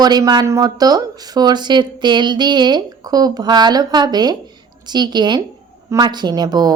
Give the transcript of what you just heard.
পরিমাণ মতো সর্ষের তেল দিয়ে খুব ভালোভাবে চিকেন মাখিয়ে নেব।